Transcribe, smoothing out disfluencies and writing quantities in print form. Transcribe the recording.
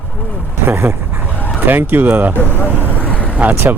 Thank you দাদা। আচ্ছা।